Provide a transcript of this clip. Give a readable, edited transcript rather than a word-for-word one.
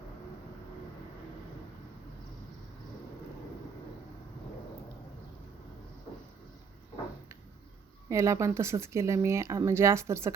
याला पण तसंच केलं मी, म्हणजे अस्तरचं.